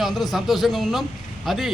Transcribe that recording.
అందరం సంతోషంగా ఉన్నాం. అది.